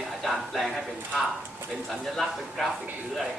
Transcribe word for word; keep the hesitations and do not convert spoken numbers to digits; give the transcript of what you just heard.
อาจารย์แปลงให้เป็นภาพ เป็นสัญลักษณ์เป็นกราฟิกหรืออะไร